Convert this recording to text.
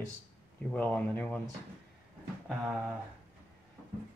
You will on the new ones.